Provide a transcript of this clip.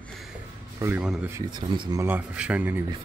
Probably one of the few times in my life I've shown any